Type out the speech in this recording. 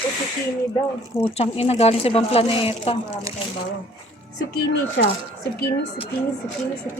O zucchini daw. Puchang ina, galing sa ibang planeta. Marami tayong bawang. Zucchini siya. Zucchini, zucchini, zucchini, zucchini.